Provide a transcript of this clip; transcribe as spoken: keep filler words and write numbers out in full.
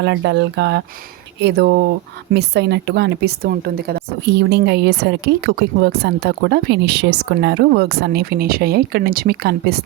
డల్గా ఏదో మిస్ అయినట్టుగా అనిపిస్తూ ఉంటుంది కదా. సో ఈవినింగ్ అయ్యేసరికి కుకింగ్ వర్క్స్ అంతా కూడా ఫినిష్ చేసుకున్నారు. వర్క్స్ అన్నీ ఫినిష్ అయ్యాయి. ఇక్కడ నుంచి మీకు కనిపిస్తుంది.